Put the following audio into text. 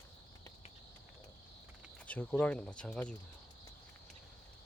저 고랑이도 마찬가지고요.